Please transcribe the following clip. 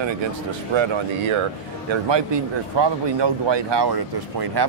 Against the spread on the year. There's probably no Dwight Howard at this point. How